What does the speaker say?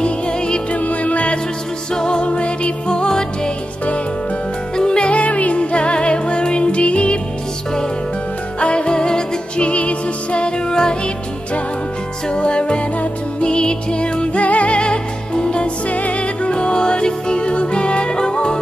Even when Lazarus was already 4 days dead, and Mary and I were in deep despair, I heard that Jesus had arrived in town, so I ran out to meet him there. And I said, Lord, if you had only.